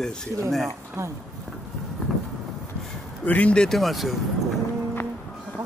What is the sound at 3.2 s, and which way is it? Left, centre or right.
Speech, centre.